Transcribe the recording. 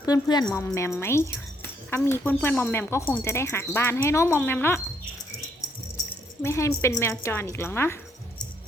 เพื่อนๆมอมแมมไหม ถ้ามีเพื่อนๆมอมแมมก็คงจะได้หาบ้านให้เนาะมอมแมมเนาะ ไม่ให้เป็นแมวจรอีกแล้วนะ